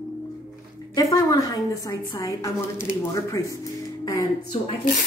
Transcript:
If I want to hang this outside, I want it to be waterproof. So I can